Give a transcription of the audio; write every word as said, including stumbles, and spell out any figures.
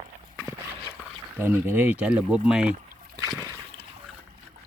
ตอนนี้ก็เลยจัดระบบใหม่